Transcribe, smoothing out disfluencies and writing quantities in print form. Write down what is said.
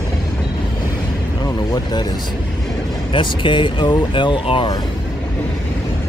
I don't know what that is. SKOLR.